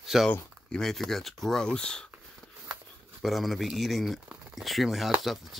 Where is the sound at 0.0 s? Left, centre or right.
Centre.